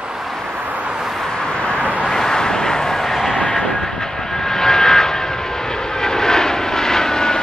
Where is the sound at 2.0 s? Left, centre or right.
Centre.